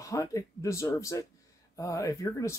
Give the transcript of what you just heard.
Hunt, it deserves it. If you're going to